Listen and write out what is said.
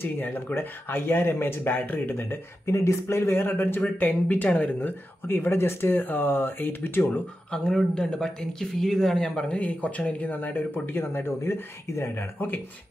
കഴിഞ്ഞാൽ നമുക്കിവിടെ 5000 mAh battery കിട്ടുന്നുണ്ട്. പിന്നെ ഡിസ്പ്ലേയിൽ വേറെ അഡ്വാൻസ് ഇവിടെ 10 ബിറ്റ് ആണ് വരുന്നത്. ഓക്കെ, ഇവിടെ ജസ്റ്റ് 8 ബിറ്റേ ഉള്ളൂ. അങ്ങനെ ഇതുണ്ട്. ബട്ട് എനിക്ക് ഫീൽ ചെയ്തതാണ് ഞാൻ പറഞ്ഞത്, ഈ കുറച്ചുകൂടെ എനിക്ക് നന്നായിട്ട് ഒരു പൊട്ടിക്ക് നന്നായിട്ട് തോന്നിയത് ഇതിനായിട്ടാണ്. ഓക്കെ.